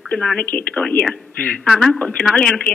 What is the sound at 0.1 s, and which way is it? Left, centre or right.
Speech, left.